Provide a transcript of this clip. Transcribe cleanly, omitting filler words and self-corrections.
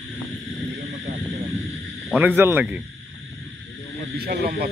অনেক জাল নাকি? বিশাল লম্বা।